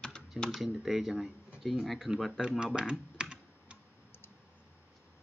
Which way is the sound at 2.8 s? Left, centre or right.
Centre.